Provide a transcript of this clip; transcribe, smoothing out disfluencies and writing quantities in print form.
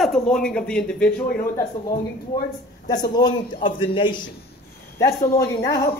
Not the longing of the individual. You know what that's the longing towards? That's the longing of the nation. That's the longing. Now how